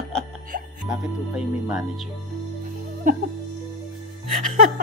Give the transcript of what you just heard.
Bakit po kayo may manager?